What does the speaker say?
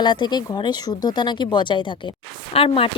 থেকে ঘরের শুদ্ধতা নাকি বজায় থাকে। আর মাটি।